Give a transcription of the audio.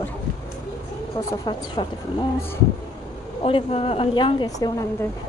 Poți să o faci foarte frumos. Olive and Young este una dintre